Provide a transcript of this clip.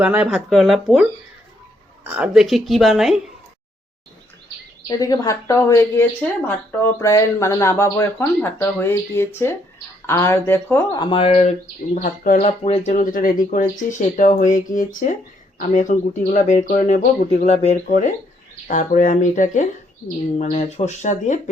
বানাই ভাত করলা পুর, আর দেখি কি বানাই। এদিকে ভাতটাও হয়ে গিয়েছে, ভাতটাও প্রায় মানে নামাবো এখন, ভাতটা হয়ে গিয়েছে। আর দেখো আমার ভাত করলা পুরের জন্য যেটা রেডি করেছি সেটাও হয়ে গিয়েছে। আমি এখন গুটিগুলা বের করে নেব, গুটিগুলা বের করে তারপরে আমি এটাকে মানে সর্ষা দিয়ে।